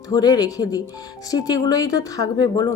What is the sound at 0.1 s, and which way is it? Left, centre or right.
Speech, centre.